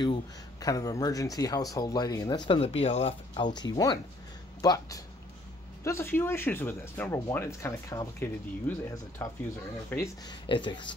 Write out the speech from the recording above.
Kind of emergency household lighting, and that's been the BLF LT1. But there's a few issues with this. Number one, it's kind of complicated to use. It has a tough user interface. It's